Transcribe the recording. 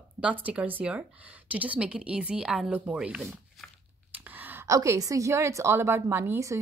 dot stickers here to just make it easy and look more even. Okay, so here it's all about money. So